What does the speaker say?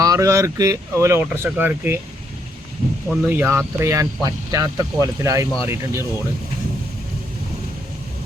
കാറുകാർക്ക് അതുപോലെ ഓട്ടോറിക്ഷക്കാർക്ക് ഒന്നും യാത്ര ചെയ്യാൻ പറ്റാത്ത കോലത്തിലായി മാറിയിട്ടുണ്ട് ഈ റോഡ്.